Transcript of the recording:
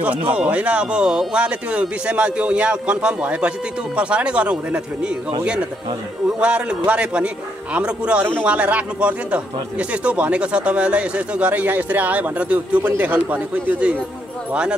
जस्तो होइन, अब उहाँले त्यो विषयमा त्यो यहाँ कन्फर्म भएपछि त्यो प्रसारणै गर्नु हुँदैन थियो नि, हो कि होइन त? उहाँहरूले गरे पनि हाम्रो कुराहरू पनि उहाँलाई राख्नु पर्थ्यो नि त। यस्तो यस्तो भनेको छ तपाईँलाई, यस्तो यस्तो गरेर यहाँ यसरी आयो भनेर त्यो पनि देखाउनु पर्ने, खोइ त्यो चाहिँ भएन।